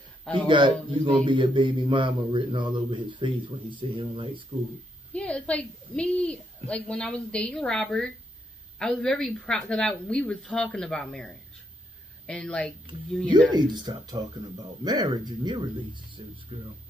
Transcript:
He got you gonna be a baby mama written all over his face when he said he don't like school. Yeah, it's like me, like when I was dating Robert, I was very proud because we were talking about marriage. And like you need to stop talking about marriage in your relationships, girl.